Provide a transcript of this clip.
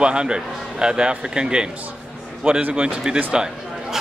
100 at the African Games. What is it going to be this time?